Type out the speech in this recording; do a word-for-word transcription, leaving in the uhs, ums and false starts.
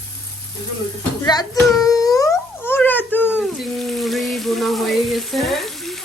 রাধু, ও রাধু, চিংড়ি বোনা হয়ে গেছে।